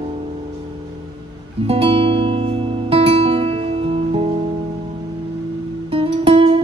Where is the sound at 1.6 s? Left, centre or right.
Right.